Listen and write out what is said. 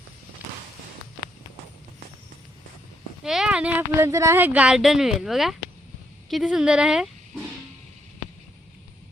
हे आणि ह्या फुलांचं नाव आहे गार्डन वेल. बघा किती सुंदर आहे.